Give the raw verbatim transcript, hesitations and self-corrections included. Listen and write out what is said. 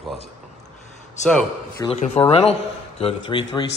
Closet. So if you're looking for a rental, go to three three.